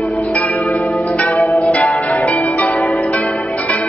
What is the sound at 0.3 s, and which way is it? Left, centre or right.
Music, left.